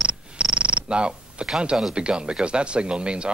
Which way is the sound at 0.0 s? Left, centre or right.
Right.